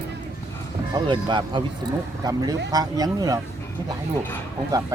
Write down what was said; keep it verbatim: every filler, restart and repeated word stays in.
เขาเอิ่นว่าพระวิษณุกรรมหรือพระหยังนี่หรอกไม่หลายรูปผมกลับไป